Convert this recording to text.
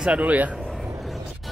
Bisa dulu ya.